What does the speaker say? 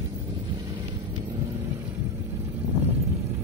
(no speech)